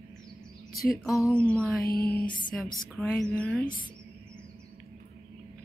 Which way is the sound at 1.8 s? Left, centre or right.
Left.